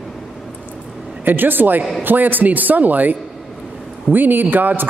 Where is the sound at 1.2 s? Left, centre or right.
Right.